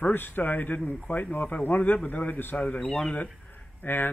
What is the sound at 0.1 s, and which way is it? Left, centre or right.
A man's voice, left.